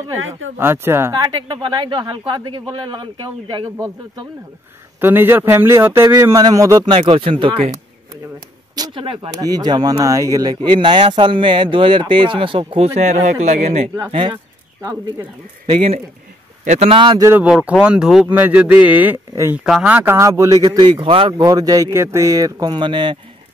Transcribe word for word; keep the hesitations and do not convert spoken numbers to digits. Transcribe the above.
अच्छा। কাঠ একটা বানাই দাও হালকা দিকে বলে কেউ জায়গা বলতে তবে না। তো নিজের ফ্যামিলি হতে भी মানে মদত নাই করছেন তোকে। कुछ नहीं पाला। की जमाना आई गेले कि ये नया साल में दो हज़ार तेईस में सब खुश हैं रहे के लगे ने हैं, लेकिन इतना जो बरखन धूप में यदि कहाँ कहाँ बोले के तुई घर घर जाई के तुई एरकम माने।